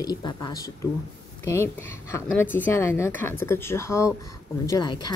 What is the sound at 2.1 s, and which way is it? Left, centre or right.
Speech, centre.